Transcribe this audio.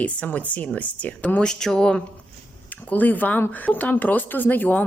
Самоцінності. Тому що коли вам, ну, там просто знайомо,